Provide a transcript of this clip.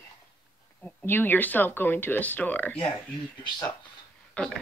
You yourself going to a store. Yeah, you yourself. Okay.